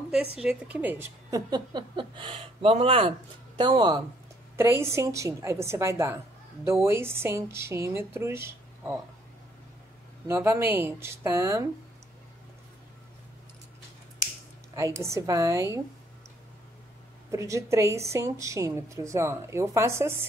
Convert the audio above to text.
Desse jeito aqui mesmo. Vamos lá? Então, ó, 3 centímetros. Aí você vai dar 2 centímetros, ó. Novamente, tá? Aí você vai pro de 3 centímetros, ó. Eu faço assim.